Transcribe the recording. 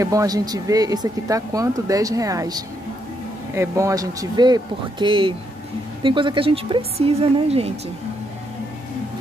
É bom a gente ver, esse aqui tá quanto? R$ 10. É bom a gente ver porque tem coisa que a gente precisa, né, gente?